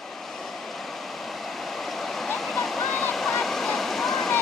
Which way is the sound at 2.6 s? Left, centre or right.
Centre.